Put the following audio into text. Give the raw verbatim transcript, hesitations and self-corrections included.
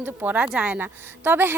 কিন্তু পরা যায় না। তবে।